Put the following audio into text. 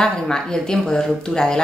Lágrima y el tiempo de ruptura de la